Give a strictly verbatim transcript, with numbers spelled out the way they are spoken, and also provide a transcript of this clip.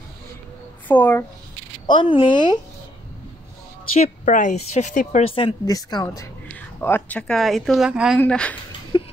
For only cheap price, fifty percent discount. O, at saka ito lang ang